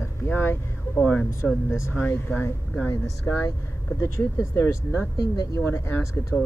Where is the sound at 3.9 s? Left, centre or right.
Left.